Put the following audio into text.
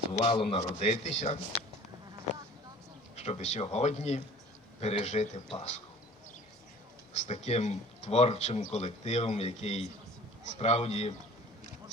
Вартувало народитися, щоб сьогодні пережити Пасху з таким творчим колективом, який справді.